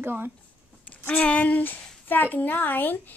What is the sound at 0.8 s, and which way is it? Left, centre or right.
A woman's voice, left.